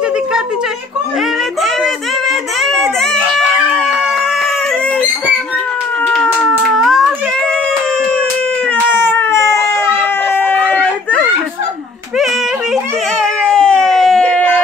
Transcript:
Dikkatlice. Evet, evet, evet, evet, evet. İşte bu. Aferin. Evet. Bir bitti, evet.